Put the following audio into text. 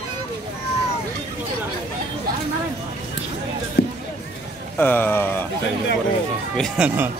Tiger পড়ে গেছে।